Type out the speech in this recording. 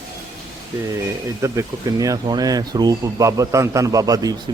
تے ایدھر دیکھو کنیاں سوہنے سروپ بابا، دھن دھن بابا دیپ سنگھ۔